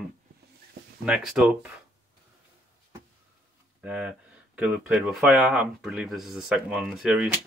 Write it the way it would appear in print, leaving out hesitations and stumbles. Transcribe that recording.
Next up, Girl Who Played with Fire. I believe this is the second one in the series.